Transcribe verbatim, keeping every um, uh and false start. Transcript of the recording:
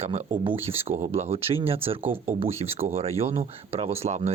Обухівського благочиння церков Обухівського району Православної.